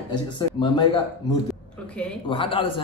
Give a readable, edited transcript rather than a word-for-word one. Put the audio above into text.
Mamayga Murde. Waxaa dhacda.